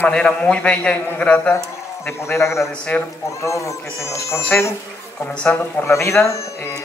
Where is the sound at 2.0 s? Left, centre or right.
Left.